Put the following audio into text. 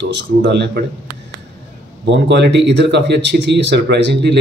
दो स्क्रू डालने पड़े। बोन क्वालिटी इधर काफ़ी अच्छी थी सरप्राइजिंगली।